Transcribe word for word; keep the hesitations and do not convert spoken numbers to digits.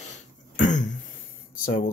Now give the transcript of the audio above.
So we'll